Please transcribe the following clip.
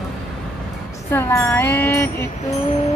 Selain itu.